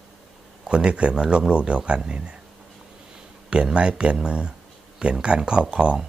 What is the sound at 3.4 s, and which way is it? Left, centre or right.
Speech, centre.